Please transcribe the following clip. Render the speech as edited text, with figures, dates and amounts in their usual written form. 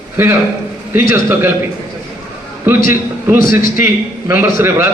Figure టీచర్స్తో కలిపి 260 members రేపు రాత్రి.